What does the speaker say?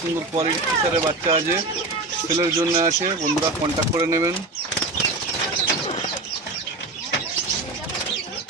সুন্দর কোয়ালিটি ফিশারের বাচ্চা আছে, সেলের জন্য আছে। বন্ধুরা কন্ট্যাক্ট করে নেবেন।